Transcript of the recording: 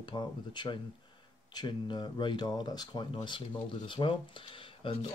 Part with the chin radar, that's quite nicely moulded as well. And